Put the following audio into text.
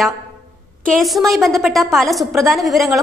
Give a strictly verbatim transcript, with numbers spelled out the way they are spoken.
കേസുമായി ബന്ധപ്പെട്ട പല സുപ്രധാന വിവരങ്ങളും.